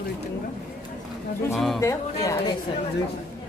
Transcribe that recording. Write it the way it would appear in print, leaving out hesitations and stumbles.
아. 네, 안에 있어요.